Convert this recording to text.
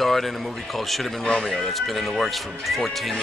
Starred in a movie called Should Have Been Romeo that's been in the works for 14